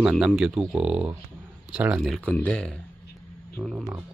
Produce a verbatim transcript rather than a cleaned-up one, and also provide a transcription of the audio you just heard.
만 남겨두고 잘라낼 건데, 요놈하고.